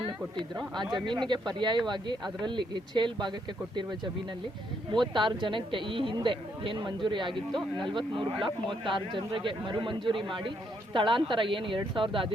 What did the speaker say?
ಕೊಟ್ಟಿದ್ರು. ಆ ಜಮೀನಿಗೆ ಪರ್ಯಾಯವಾಗಿ ಅದರಲ್ಲಿ HAL ಭಾಗಕ್ಕೆ ಕೊಟ್ಟಿರುವ ಜಮೀನಲ್ಲಿ 36 ಜನಕ್ಕೆ ಈ ಹಿಂದೆ ಏನು ಮಂಜೂರಿ ಆಗಿತ್ತು, 43 ಬ್ಲಾಕ್ 36 ಜನರಿಗೆ ಮರುಮಂಜೂರಿ ಮಾಡಿ ಸ್ಥಳಾಂತರ ಏನು 2000.